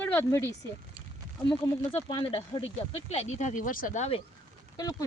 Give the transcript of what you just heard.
પડવા જ મળી છે. અમુક અમુક તો પાંદડા હળી ગયા. કેટલા દીધાથી વરસાદ આવે. પેલું.